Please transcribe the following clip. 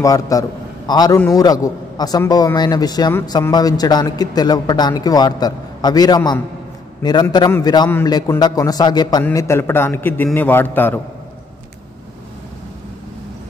వాడతారు. ఆరు నూరగు అసంభవమైన విషయం సంభవించడానికి తెలపడానికి వాడతారు. అవిరామం నిరంతరం విరామం లేకుండా కొనసాగే పనిని తెలపడానికి దీన్ని వాడతారు.